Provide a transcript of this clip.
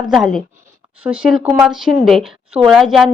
झाले. सुशीलकुमार शिंदे 16.